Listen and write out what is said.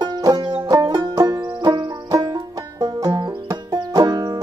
(no speech)